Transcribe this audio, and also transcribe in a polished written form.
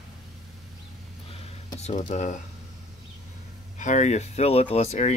So the higher you fill it, the less air you